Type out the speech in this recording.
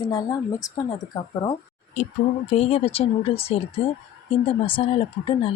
நல்லா மிக்ஸ் பண்ணதுக்கப்புறம் இப்போது வேக வச்ச நூடுல்ஸ் எடுத்து இந்த மசாலாவில் போட்டு நல்லா.